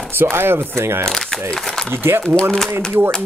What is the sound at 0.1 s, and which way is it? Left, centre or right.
Speech, right.